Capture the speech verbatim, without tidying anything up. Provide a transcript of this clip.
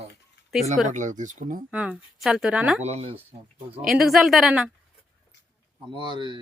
తీసుకురా. తీసుకున్నా. ఆ, చల్లుతురానా? పొలంలో వేస్తున్నాం. ఎందుకు చల్లుతారన్నా? అమ్మవారి.